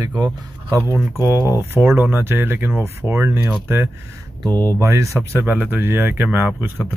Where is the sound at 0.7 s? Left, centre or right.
Right.